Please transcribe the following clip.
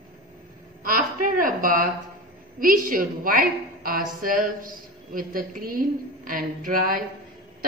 After a bath, we should wipe ourselves with a clean and dry